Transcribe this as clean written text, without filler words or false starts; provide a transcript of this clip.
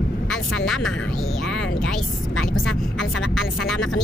Al Salama. Ayan guys, bali po sa Al Salama kami.